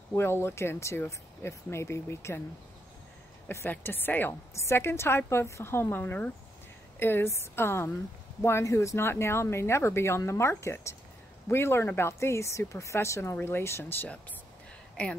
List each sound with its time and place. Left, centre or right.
0.1 s speech: left
3.7 s a woman's voice: left
15.0 s speech: centre